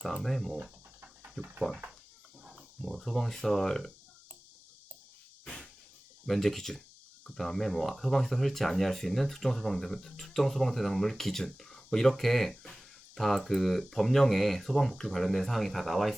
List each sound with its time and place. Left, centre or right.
0.0 s speech: centre
1.2 s a sound: right
2.6 s speech: centre
6.2 s speech: centre